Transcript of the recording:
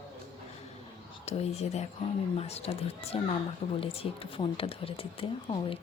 তো এই যে দেখো আমি মাছটা ধরছি, মামাকে বলেছি একটু ফোনটা ধরে দিতে, ও।